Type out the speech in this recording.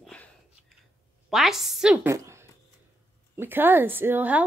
Why soup? Because it'll help.